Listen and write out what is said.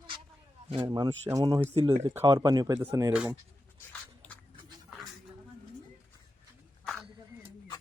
হ্যাঁ, মানুষ এমন হয়েছিল যে খাওয়ার পানিও পাইতেছে না এরকম।